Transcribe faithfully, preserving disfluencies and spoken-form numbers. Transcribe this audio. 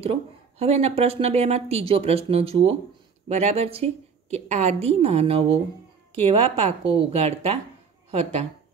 મિત્રો, હવે એના પ્રશ્ન બેમાં ત્રીજો પ્રશ્ન જુઓ, બરાબર છે, કે આદિ માનવો કેવા પાકો ઉગાડતા હતા?